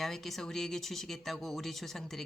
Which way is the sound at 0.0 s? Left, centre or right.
Centre.